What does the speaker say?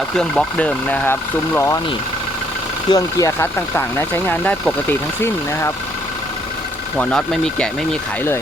เครื่องบล็อกเดิมนะครับ ซุ้มล้อนี่ เครื่องเกียร์คลัตช์ต่างๆนะใช้งานได้ปกติทั้งสิ้นนะครับ หัวน็อตไม่มีแกะไม่มีไขเลย